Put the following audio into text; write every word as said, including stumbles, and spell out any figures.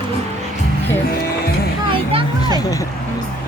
ถ่ายจังเลย